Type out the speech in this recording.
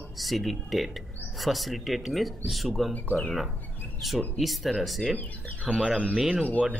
Facilitate, facilitate means सुगम करना। सो इस तरह से हमारा मेन वर्ड।